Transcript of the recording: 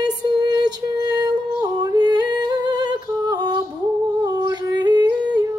Еси человека Божия.